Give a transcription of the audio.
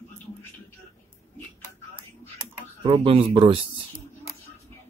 Пробуем сбросить.